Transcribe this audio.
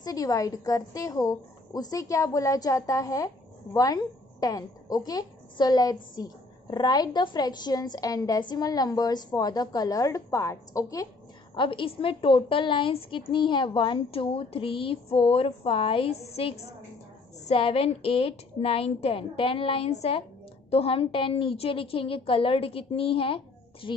से डिवाइड करते हो उसे क्या बोला जाता है? 1/10। Okay, so let's see, write the fractions and decimal numbers for the coloured parts. Okay, अब इसमें टोटल लाइंस कितनी है? 1 2 3 4 5 6 7 8 9 10, 10 लाइंस है, तो हम 10 नीचे लिखेंगे। कलर्ड कितनी है? 3।